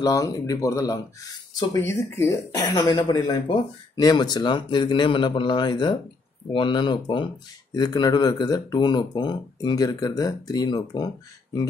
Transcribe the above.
Long, இப்படி போகிறது long. So இப்போ இதுக்கு நம்ம என்ன பண்ணிடலாம், இப்போது நேம் வச்சிடலாம். இதுக்கு நேம் என்ன பண்ணலாம், இதை 1ன்னு வைப்போம், இதுக்கு நடுவில் இருக்கிறத 2ன்னு வைப்போம், இங்கே இருக்கிறத 3ன்னு வைப்போம், இங்கே.